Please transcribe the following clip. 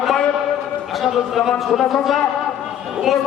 আহ্বায়ক আসাদুজ্জামান সোনা চাচা।